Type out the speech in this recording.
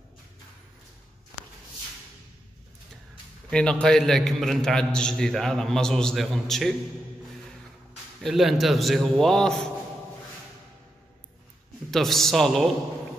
Ina qa yallah kemmrent ɛad d jdid, ɛad ɛemmas wa zdiɣent ci. Yallah ntadef zi tewwart, ntaf ṣṣalun.